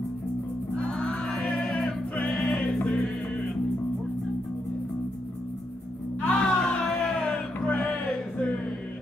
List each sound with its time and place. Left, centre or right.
0.7 s music: centre
1.5 s music: left
2.3 s music: centre
6.2 s music: centre